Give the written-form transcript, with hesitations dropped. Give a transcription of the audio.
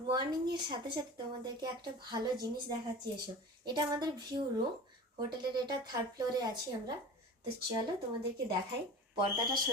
Morning এর সাথে সাথে তোমাদেরকে একটা ভালো জিনিস দেখাচ্ছি, এসো। এটা আমাদের ভিউ রুম হোটেলের, এটা থার্ড ফ্লোরে আছি আমরা। তো চলো তোমাদেরকে দেখাই। পর্দাটা।